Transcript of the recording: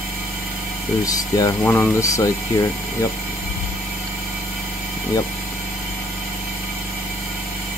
There's, yeah, one on this side here. Yep. Yep.